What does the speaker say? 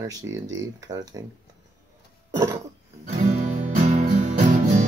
C and D kind of thing.